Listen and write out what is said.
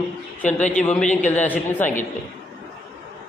सेंटरचे भूमिपूजन केले आहे, असे त्यांनी सांगितले.